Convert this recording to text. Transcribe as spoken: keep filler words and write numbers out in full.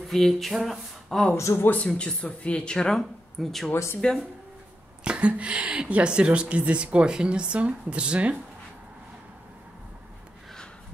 Вечера. А, уже восемь часов вечера. Ничего себе. Я Сережке здесь кофе несу. Держи.